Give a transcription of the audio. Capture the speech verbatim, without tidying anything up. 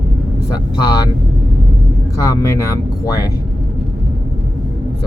สะพาน ข้ามแม่น้ำแคว